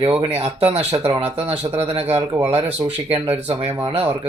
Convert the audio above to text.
രോഹിണി അത്ത നക്ഷത്രമാണ്. അത്ത നക്ഷത്രത്തിനക്കാർക്ക് വളരെ സൂക്ഷിക്കേണ്ട ഒരു സമയമാണ്. അവർക്ക്.